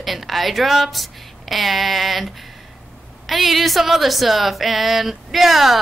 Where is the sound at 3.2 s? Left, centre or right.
Centre.